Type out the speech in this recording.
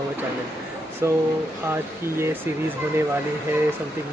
Our channel. So आज की ये सीरीज़ होने वाली है समथिंग।